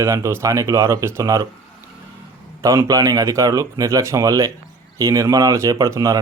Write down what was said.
లేదంటూ స్థానికులు ఆరోపిస్తున్నారు. టౌన్ ప్లానింగ్ అధికారులు నిర్లక్ష్యం వల్లే ఈ నిర్మాణాలు చేపడుతున్నారని.